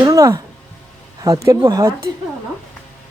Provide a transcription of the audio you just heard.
না, হাত কাটবো হাত।